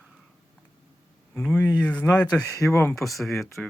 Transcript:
Ну і знаєте, і вам посоветую.